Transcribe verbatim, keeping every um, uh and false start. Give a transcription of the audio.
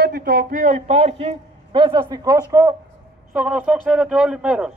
Το οποίο υπάρχει μέσα στην Κόσκο, στο γνωστό ξέρετε όλοι μέρος.